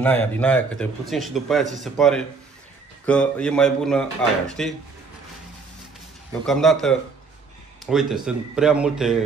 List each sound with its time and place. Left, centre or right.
0.0 s speech: centre
6.4 s speech: centre